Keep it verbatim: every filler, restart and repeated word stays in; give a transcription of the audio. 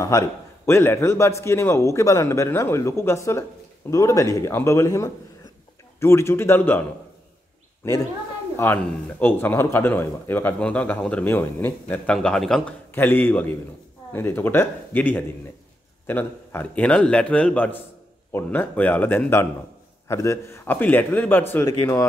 හරි. ඔය lateral buds කියන ඒවා ඕකේ බලන්න බැරි නම් ඔය ලොකු ගස්වල හොඳට බැලිය හැකි. අඹවල එහෙම චූටි චූටි දළු දානවා. නේද? අන්න. ඔව්, සමහරු කඩනවා ඒවා. ඒවා කඩපුවම තමයි ගහ හොඳට මේව වෙන්නේ නේ. නැත්තම් ගහ නිකන් කැලේ වගේ වෙනවා. නේද? එතකොට ගෙඩි හැදෙන්නේ නැහැ. තේරෙනවද? හරි. එහෙනම් ලැටරල් බඩ්ස් ඔන්න ඔයාලා දැන් දන්නවා. හරිද? අපි ලැටරල් බඩ්ස් වලට කියනවා.